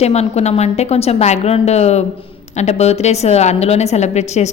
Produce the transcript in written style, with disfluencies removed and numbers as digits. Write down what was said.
ఏమనుకున్నామంటే కొంచెం బ్యాక్గ్రౌండ్ అంటే బర్త్డేస్ అందులోనే సెలబ్రేట్.